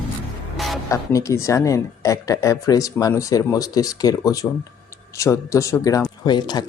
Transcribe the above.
আপনি কি জানেন একটা অ্যাভারেজ মানুষের মস্তিষ্কের ওজন 1400 গ্রাম হয়ে থাকে?